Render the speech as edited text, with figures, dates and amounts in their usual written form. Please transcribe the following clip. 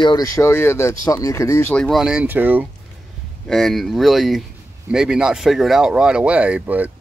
To show you that something you could easily run into and really maybe not figure it out right away, but